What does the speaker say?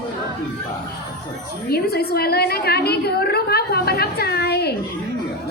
ยิ้มสวยๆเลยนะคะ นี่คือรูปภาพความประทับใจ